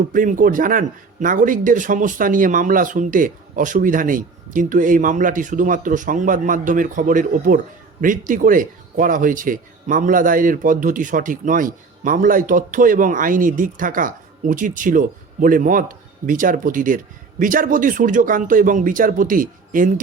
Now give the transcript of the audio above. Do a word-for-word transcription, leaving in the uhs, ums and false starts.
Supreme court জানান, নাগরিকদের সমস্যা নিয়ে মামলা শুনতে অসুবিধা নেই, কিন্তু এই মামলাটি শুধুমাত্র সংবাদ মাধ্যমের খবরের ওপর ভিত্তি করে করা হয়েছে। মামলা দায়েরের পদ্ধতি সঠিক নয়। মামলায় তথ্য এবং আইনি দিক থাকা উচিত ছিল বলে মত বিচারপতিদের। বিচারপতি সূর্যকান্ত এবং বিচারপতি এন।